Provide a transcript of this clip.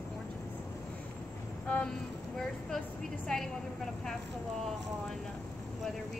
Oranges. We're supposed to be deciding whether we're going to pass the law on whether we